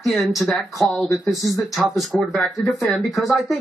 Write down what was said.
Into that call that this is the toughest quarterback to defend, because I think